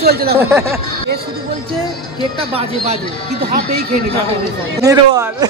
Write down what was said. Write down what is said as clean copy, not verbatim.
চলছে তখন। এ শুধু বলছে কেকটা বাজে বাজে, কিন্তু হাফ এই খেয়ে নিচ্ছে। নির্মল।